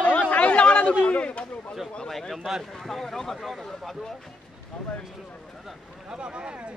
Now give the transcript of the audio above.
एक नंबर.